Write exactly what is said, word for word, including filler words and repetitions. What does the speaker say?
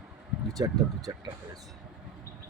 দু চারটা দু চারটা হয়েছে।